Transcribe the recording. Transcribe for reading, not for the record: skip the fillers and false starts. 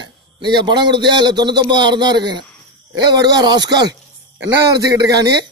நீங்கள் பணம் கொடுத்தியா இல்லை 99,000 தான் இருக்குங்க. ஏ வடுவா ராஸ்கால், என்ன நினச்சிக்கிட்டு இருக்கா நீ?